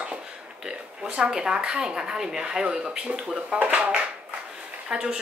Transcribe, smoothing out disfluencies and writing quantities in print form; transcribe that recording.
对，我想给大家看一看，它里面还有一个拼图的包包，它就是。